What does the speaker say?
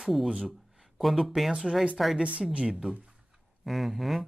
Confuso, quando penso já estar decidido. Uhum.